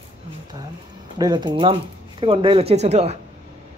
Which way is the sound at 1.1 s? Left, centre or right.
Centre.